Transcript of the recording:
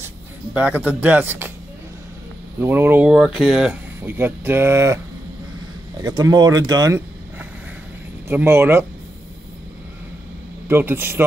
Back at the desk, doing a little work here. We got I got the motor done. The motor. Built it stock.